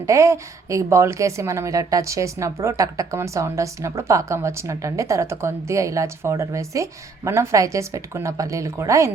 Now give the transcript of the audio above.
అంటే ఈ బౌల్కేసి మనం ఇలా టచ్ చేసినప్పుడు టక్ టక్ అని సౌండ్ వస్తున్నప్పుడు పాకం వచ్చినట్టు అండి. తర్వాత కొద్దిగా ఇలాచి పౌడర్ వేసి మనం ఫ్రై చేసి పెట్టుకున్న పల్లీలు కూడా.